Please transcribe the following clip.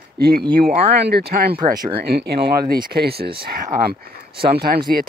You are under time pressure in a lot of these cases. Sometimes the